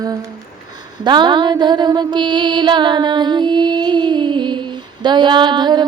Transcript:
दान धर्म केला नाही, दया धर्म.